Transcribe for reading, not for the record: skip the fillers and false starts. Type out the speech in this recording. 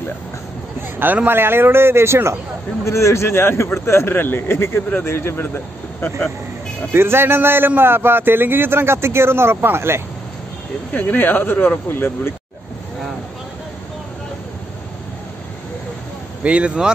അതുകൊണ്ട് മലയാളികളോട് ദേഷ്യമുണ്ടോ? എന്തിനു ദേഷ്യം? ഞാൻ ഇവിടുത്തെ കാരനല്ലേ, എനിക്കെന്തിനാ ദേഷ്യപ്പെടുന്നത്? തീർച്ചയായിട്ടും എന്തായാലും അപ്പൊ തെലുങ്ക് ചിത്രം കത്തിക്കേറുന്ന ഉറപ്പാണ് അല്ലേ? എനിക്കങ്ങനെ യാതൊരു ഉറപ്പില്ല. വെയിലത്ത്.